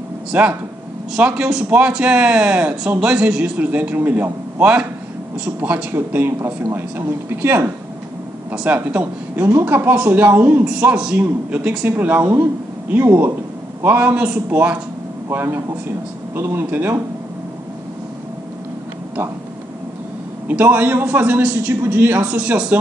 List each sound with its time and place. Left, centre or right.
0.3 s a man's voice: centre
15.3 s a man's voice: right
20.4 s a man's voice: right